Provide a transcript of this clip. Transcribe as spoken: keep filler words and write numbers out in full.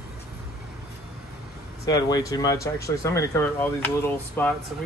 It's had way too much actually, so I'm gonna cover up all these little spots. And we